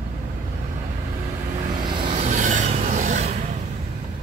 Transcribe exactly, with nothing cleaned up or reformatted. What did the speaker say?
(no speech)